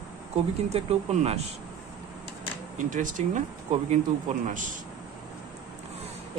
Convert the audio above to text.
কবি কিন্তু একটা উপন্যাস। ইন্টারেস্টিং না? কবি কিন্তু উপন্যাস।